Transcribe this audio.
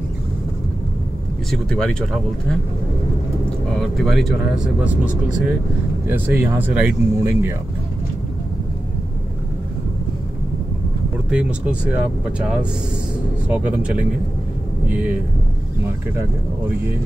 इसी को तिवारी चौराहा बोलते हैं। और तिवारी चौराहे से बस मुश्किल से जैसे ही यहाँ से राइट मुड़ेंगे आप, मुड़ते ही मुश्किल से आप 50-100 कदम चलेंगे, ये मार्केट आ गया। और ये